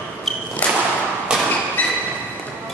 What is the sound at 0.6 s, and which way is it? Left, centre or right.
Whip, left.